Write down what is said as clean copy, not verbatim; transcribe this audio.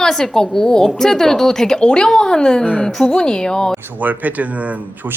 하실 거고 업체들도 되게 어려워하는 부분이에요. 그래서 월 패드는.